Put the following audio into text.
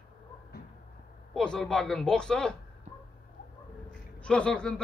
O să-l bag în boxă și o să-l cântăresc.